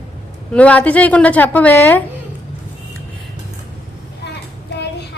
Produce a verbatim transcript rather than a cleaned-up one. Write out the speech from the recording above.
నువ్వు అతి చేయకుండా చెప్పవే. డాడీ.